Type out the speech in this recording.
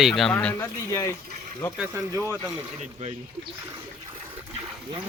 ગામની. નદી જાય. લોકેશન જોવો તમે કિરીટભાઈ.